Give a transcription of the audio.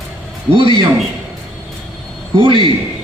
ஊதியம், கூலி.